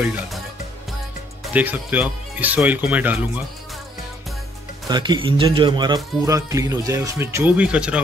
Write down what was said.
Oil डालूंगा। देख सकते हो आप, इस ऑयल को मैं डालूंगा ताकि इंजन जो है हमारा पूरा क्लीन हो जाए, उसमें जो भी कचरा।